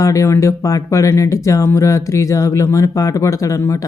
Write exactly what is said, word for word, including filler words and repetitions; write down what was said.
ఏమండి ఒక పాట పాడండి అంటే జాము రాత్రి జాబులమ్మ అని పాట పాడతాడు అనమాట.